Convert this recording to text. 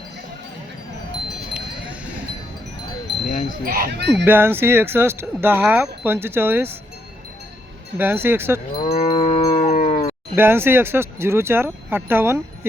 82. 82611045, 8261, 82610458.